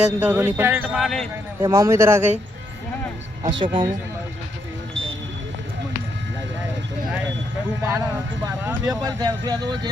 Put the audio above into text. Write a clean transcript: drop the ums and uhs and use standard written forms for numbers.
मित्रांनो दोन्ही पण. हे मामू इधर आ गए, अशोक मामू.